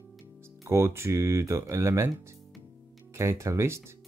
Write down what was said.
Go to the element, character list.